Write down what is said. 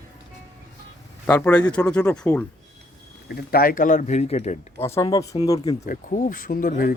তারপরে এই যে ছোট ছোট ফুল, এটা টাই কালার ভেরিকেটেড, অসম্ভব সুন্দর কিন্তু, খুব সুন্দর।